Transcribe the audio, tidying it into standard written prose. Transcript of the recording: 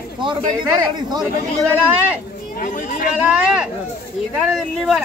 100 रुपए की 2 जोड़ी, 100 रुपए की दिल्ली वाला है, दिल्ली वाला है, इधर दिल्ली वाला।